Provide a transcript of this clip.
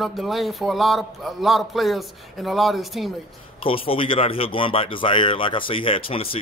Up the lane for a lot of players and a lot of his teammates. Coach, before we get out of here, going back to Zyaire, like I say, he had 26